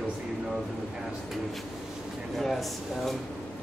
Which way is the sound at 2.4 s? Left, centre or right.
Centre.